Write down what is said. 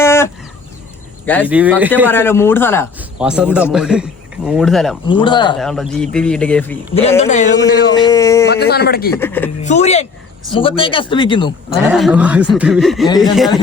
സത്യം പറയാലോ, മൂട് സ്ഥല. വസന്തം. മൂട് സ്ഥലം. മൂട് സ്ഥലം. GP വീട് കേഫി. ഇതിലെന്തോ ഡയലോഗ് ഉണ്ടല്ലോ. മറ്റേ സാധനം പടക്കി. സൂര്യൻ മുഖത്തേക്ക് അസ്തമിക്കുന്നു.